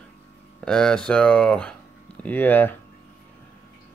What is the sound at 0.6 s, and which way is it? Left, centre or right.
Speech, centre.